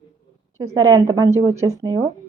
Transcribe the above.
చూసారా ఎంత మంచిగా వచ్చేసినాయో.